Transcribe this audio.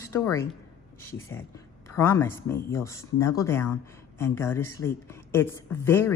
Story, she said. Promise me you'll snuggle down and go to sleep. It's very